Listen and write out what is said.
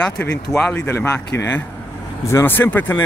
Eventuali delle macchine, bisogna sempre tenere.